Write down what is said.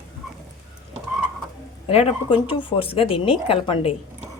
వెళ్ళేటప్పుడు కొంచెం ఫోర్స్గా దీన్ని కలపండి.